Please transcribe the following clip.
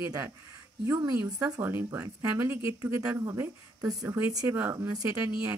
You may use the following points. Family get together হবে তো হয়েছে বা সেটা নিয়ে।